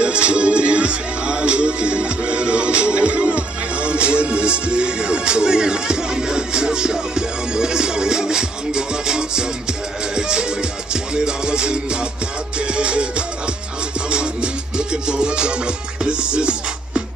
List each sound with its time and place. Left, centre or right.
0.0 s music: right